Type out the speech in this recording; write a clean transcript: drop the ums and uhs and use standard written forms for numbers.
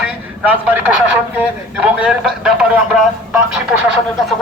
রাজবাড়ী প্রশাসনকে এবং এর ব্যাপারে আমরা বাক্সি প্রশাসনের কাছে।